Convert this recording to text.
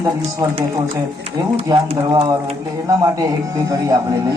અંદર ઈશ્વર બેઠો છે એવું ધ્યાન ધરવા વાળું. એટલે એના માટે એક બે ઘડી આપણે લઈએ.